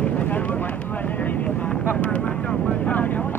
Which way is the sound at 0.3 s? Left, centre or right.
Left.